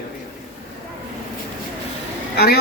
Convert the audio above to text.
അറിയാം.